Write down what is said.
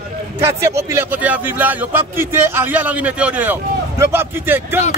Katye popilè kote y ap viv la, yo pap kite Ariel Henry mete yo deyò. Yo pap kite gang.